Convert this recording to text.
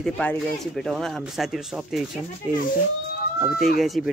त्यो पारी गएपछि भेटौँला। हाम्रो साथीहरू सब त्यही छन्, त्यही हुन्छ। अब त्यही गएपछि।